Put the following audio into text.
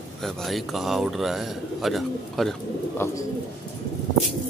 अरे भाई कहाँ उड़ रहा है, आजा आजा आ।